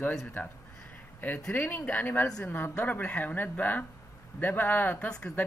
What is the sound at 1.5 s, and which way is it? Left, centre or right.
Speech, left.